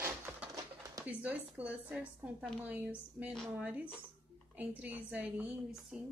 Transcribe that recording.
Fiz dois clusters com tamanhos menores, entre 0 e 5.